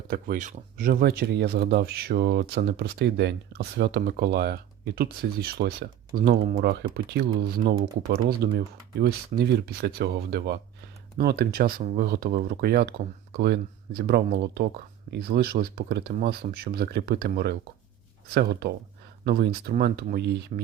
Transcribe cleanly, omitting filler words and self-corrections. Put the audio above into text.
Так вийшло. Вже ввечері я згадав, що це не простий день, а свято Миколая. І тут все зійшлося. Знову мурахи по тілу, знову купа роздумів, і ось не вір після цього в дива. Ну а тим часом виготовив рукоятку, клин, зібрав молоток і залишилось покрити маслом, щоб закріпити морилку. Все готово. Новий інструмент у моїй.